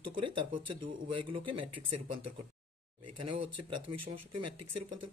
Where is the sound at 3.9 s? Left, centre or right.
Right.